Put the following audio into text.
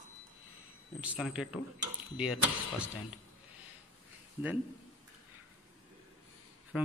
It's connected to DRB's first end. Then from